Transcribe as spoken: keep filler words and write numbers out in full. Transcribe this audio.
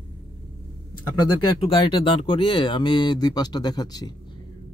আপনাদেরকে একটু গাড়িটা দাঁড় করিয়ে আমি দুই পাশটা দেখাচ্ছি।